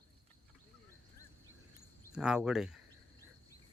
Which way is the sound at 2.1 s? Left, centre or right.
Centre.